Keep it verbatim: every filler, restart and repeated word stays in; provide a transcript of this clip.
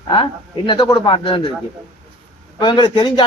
ஆ என்னத்தை கொடுப்பான் அடுத்தது இப்போ எங்களுக்கு தெரிஞ்ச.